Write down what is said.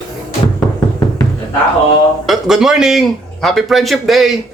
Tao. Good morning! Happy Friendship Day!